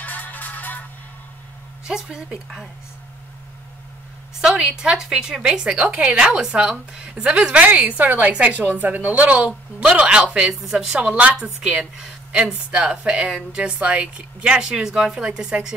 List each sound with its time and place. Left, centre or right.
0.0 s music: left
1.9 s a woman's voice: centre
4.4 s a woman's voice: centre
10.6 s a woman's voice: centre
11.0 s a woman's voice: right
11.7 s a woman's voice: centre
15.2 s a woman's voice: centre